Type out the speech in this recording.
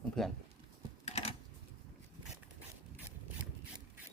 เพื่อนๆ